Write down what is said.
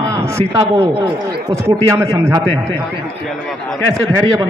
सीता को उस कुटिया में समझाते हैं कैसे धैर्य।